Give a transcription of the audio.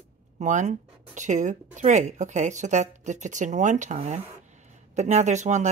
1, 2, 3. Okay, so that fits in one time. But now there's one left.